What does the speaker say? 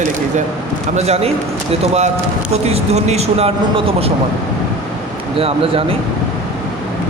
লিখি যে আমরা জানি যে তোমার প্রতিধ্বনি শোনার ন্যূনতম সময়, যে আমরা জানি।